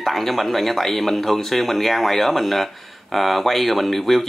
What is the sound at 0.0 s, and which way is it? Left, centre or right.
Speech, centre.